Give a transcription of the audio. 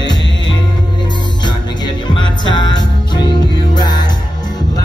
Trying to give you my time, treat you right.